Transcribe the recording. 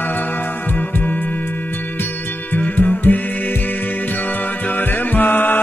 Ngwino dore.